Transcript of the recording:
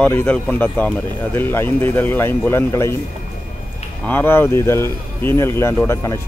6 இதழ் கொண்ட தாமரை. அதில் 5 இதழ்கள் ஐம்புலன்களையும், 6வது இதழ் பீனியல் கிளாண்டோட கனெக்ஷன்.